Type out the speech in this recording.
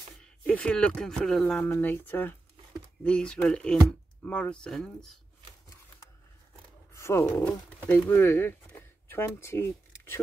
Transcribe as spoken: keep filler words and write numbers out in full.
If you're looking for a laminator, these were in Morrison's for, they were twenty-two.